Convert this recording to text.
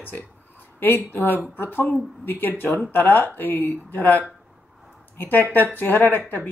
এই প্রথম দিকের জন তারা এই যারা, এটা একটা চেহারার একটা।